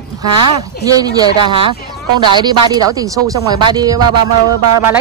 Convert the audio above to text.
Hả? Dê đi về rồi hả? Con đợi đi, ba đi đổi tiền xu xong rồi ba đi ba lấy.